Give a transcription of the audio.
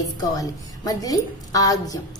వేసుకోవాలి. మళ్ళీ ఆజ్యం.